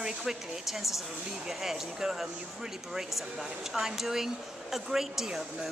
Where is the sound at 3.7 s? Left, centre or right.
Centre.